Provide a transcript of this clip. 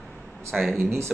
Saya ini.